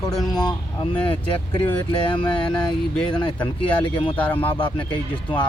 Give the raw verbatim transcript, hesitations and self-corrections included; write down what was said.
રેકોર્ડિંગમાં અમે ચેક કર્યું એટલે અમે એને એ બે જણાએ ધમકી આલી કે હું તારા મા બાપને કહી દઈશ, તું આ.